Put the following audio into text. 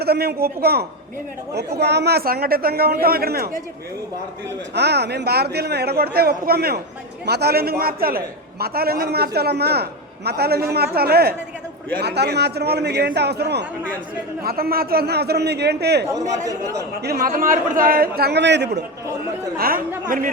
మేము ఒప్పుకోం, ఒప్పుకోమా, సంఘటితంగా ఉంటాం ఇక్కడ మేము. మేము భారతీయులమే, ఎడగొడితే ఒప్పుకోం మేము. మతాలు ఎందుకు మార్చాలి? మతాలు ఎందుకు మార్చాలమ్మా? మతాలు ఎందుకు మార్చాలి? మతాలు మార్చడం వల్ల మీకు ఏంటి అవసరం? మతం మార్చాల్సిన అవసరం మీకు ఏంటి? ఇది మత మార్పిడి సంఘమే ఇది ఇప్పుడు. మరి మీరు.